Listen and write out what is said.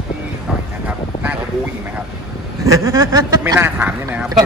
พี่หน่อยนะครับ น่าจะบู๊อีกไหมครับ ไม่น่าถามใช่ไหมครับ